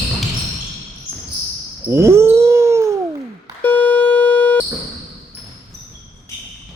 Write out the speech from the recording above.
오!